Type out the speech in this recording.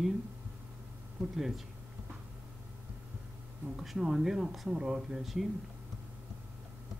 و 30. Donc شنو غندير؟ نقسم 34.